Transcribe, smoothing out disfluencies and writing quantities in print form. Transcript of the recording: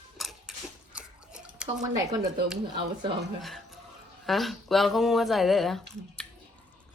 ของมันได้คนละตัวมึงเอาสอง ฮะกูเอาของมึงมาใส่เลยนะ